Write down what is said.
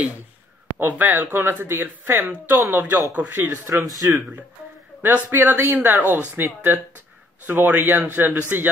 Hej och välkomna till del 15 av Jakob Kihlströms jul. När jag spelade in det här avsnittet så var det egentligen Lucia.